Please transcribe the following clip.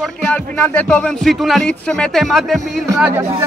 Porque al final de todo en sí tu nariz se mete más de 1000 rayas. Y de